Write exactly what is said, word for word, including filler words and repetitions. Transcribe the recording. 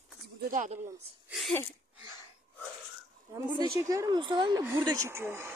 Biz burada daha da bulamaz. Ben burada çekiyorum, Mustafa da burada çekiyor.